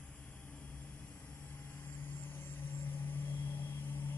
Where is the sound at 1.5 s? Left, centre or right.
Left.